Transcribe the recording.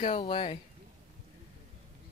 Go away.